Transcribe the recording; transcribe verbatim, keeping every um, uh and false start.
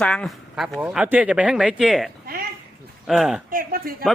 สั่ง ครับผม เอาเจ๊จะไปทางไหนเจ๊ ฮะ เออ เอกมาถือ